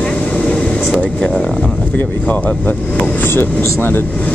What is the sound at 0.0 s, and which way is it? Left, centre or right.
Vehicle, left.